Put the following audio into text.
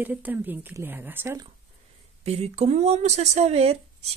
Quiere también que le hagas algo. Pero ¿y cómo vamos a saber si